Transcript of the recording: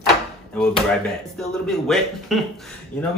And we'll be right back. It's still a little bit wet. You know,